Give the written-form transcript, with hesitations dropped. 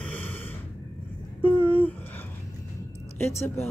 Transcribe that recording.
It's about